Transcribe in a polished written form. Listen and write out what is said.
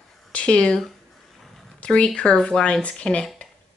2, 3 curved lines connect.